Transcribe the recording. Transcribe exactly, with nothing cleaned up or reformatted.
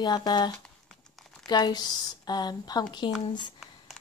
The other ghosts, um, pumpkins.